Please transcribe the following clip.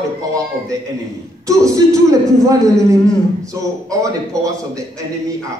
The power of the enemy. Sur tous les pouvoirs de l'ennemi. So all the powers of the enemy are